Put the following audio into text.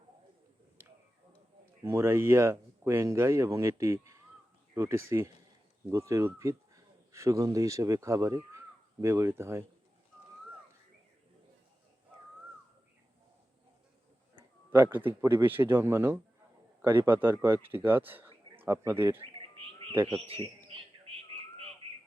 মোরাইয়া কোয়েঙ্গাই এবং এটি রুটেসি গোত্রের উদ্ভিদ, সুগন্ধি হিসেবে খাবারে ব্যবহৃত হয়। প্রাকৃতিক পরিবেশে জন্মানো কারি পাতার কয়েকটি গাছ আপনাদের দেখাচ্ছি।